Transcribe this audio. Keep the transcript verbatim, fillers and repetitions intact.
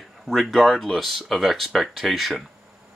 regardless of expectation.